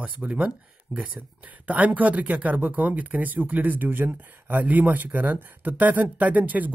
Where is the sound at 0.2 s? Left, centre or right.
Centre.